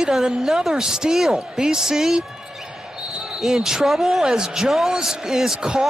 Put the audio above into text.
On another steal. BC in trouble as Jones is caught.